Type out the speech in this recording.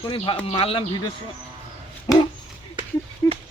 মারলাম ভিডিওর সময়।